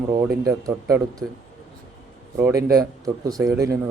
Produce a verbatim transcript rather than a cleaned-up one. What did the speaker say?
റോഡിന്റെ തൊട്ടടുത്ത്, റോഡിന്റെ തൊട്ടു സൈഡിൽ നിന്ന്.